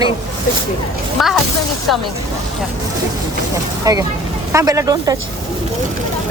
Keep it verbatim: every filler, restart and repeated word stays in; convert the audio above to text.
My husband is coming. हां Bela, don't touch.